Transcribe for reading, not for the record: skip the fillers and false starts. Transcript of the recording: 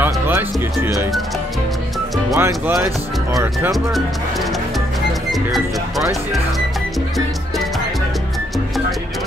Shot glass, get you a wine glass or a tumbler. Here's the prices.